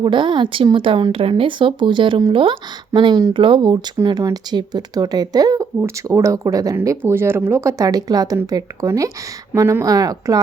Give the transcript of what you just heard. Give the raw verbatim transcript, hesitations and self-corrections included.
కూడా చిమ్ముతూ ఉంటారండి. సో పూజా రూమ్లో మనం ఇంట్లో ఊడ్చుకున్నటువంటి చీపురుతోటైతే ఊడ్చు ఊడవకూడదండి. పూజా రూమ్లో ఒక తడి క్లాత్ని పెట్టుకొని మనం క్లాత్.